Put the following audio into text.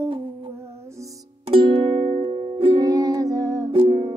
Us.